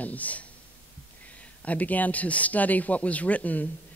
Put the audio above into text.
I began to study what was written.